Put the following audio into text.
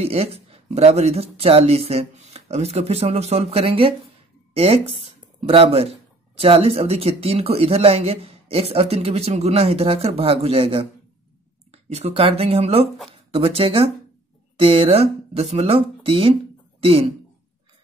3x बराबर इधर 40 है। अब इसको फिर से हम लोग सोल्व करेंगे, x बराबर 40। अब देखिए 3 को इधर लाएंगे, x और 3 के बीच में गुना इधर आकर भाग हो जाएगा, इसको काट देंगे हम लोग तो बचेगा 13.33।